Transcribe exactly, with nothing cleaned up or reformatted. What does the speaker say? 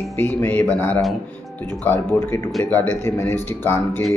पे ही मैं ये बना रहा हूँ। तो जो कार्डबोर्ड के टुकड़े काटे थे मैंने उसके कान के।